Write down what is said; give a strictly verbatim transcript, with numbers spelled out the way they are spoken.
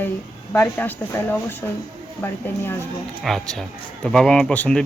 বাড়িতে আসতে চাইলে অবশ্যই বাড়িতে নিয়ে আসবো। আচ্ছা, তো বাবা মা পছন্দ।